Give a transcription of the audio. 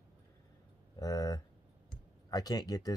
I can't get this.